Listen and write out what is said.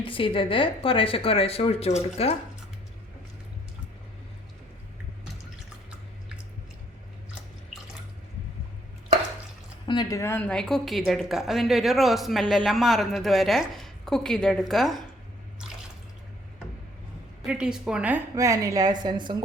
Mix ചെയ്തത് കുറേശ്ശെ കുറേശ്ശെ ഒഴിച്ചു കൊടുക്കുക. എന്നിട്ട് നന്നായി കുക്ക് ചെയ്തെടുക്കുക. അതിന്റെ ഒരു റോസ് സ്മെല്ലെല്ലാം മാറുന്നത് വരെ കുക്ക് ചെയ്തെടുക്കുക. ഒരു ടീസ്പൂണ് വാനില എസൻസും.